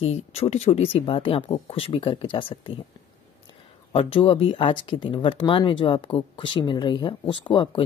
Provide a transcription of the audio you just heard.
छोटी छोटी सी बातें आपको खुश भी करके जा सकती हैं। और जो अभी आज के दिन वर्तमान में जो आपको खुशी मिल रही है उसको आपको।